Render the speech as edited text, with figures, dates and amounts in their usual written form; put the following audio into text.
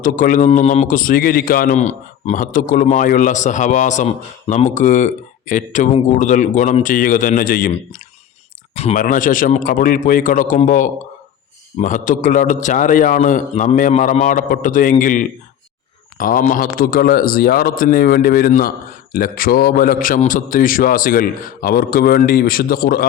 മഹത്തുക്കളിൽ നിന്നും നമുക്ക് സ്വീകരിക്കാനും മഹത്തുക്കളുമായുള്ള സഹവാസം നമുക്ക് ഏറ്റവും കൂടുതൽ ഗുണം ചെയ്യുക തന്നെ ചെയ്യും. മരണശേഷം ഖബറിൽ പോയി കിടക്കുമ്പോൾ മഹത്തുക്കളുടെ അടുത്ത് ചാരയാണ് നമ്മെ മറമാടപ്പെട്ടത് എങ്കിൽ ആ മഹത്തുക്കളെ സിയാറത്തിന് വേണ്ടി വരുന്ന ലക്ഷോപലക്ഷം സത്യവിശ്വാസികൾ അവർക്ക് വേണ്ടി വിശുദ്ധ ഖുർആൻ.